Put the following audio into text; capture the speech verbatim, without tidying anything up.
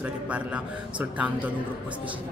Che parla soltanto ad un gruppo specifico.